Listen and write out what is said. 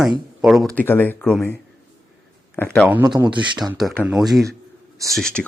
পরবর্তীকালে ক্রমে একটা অন্যতম দৃষ্টান্ত, একটা নজির সৃষ্টি।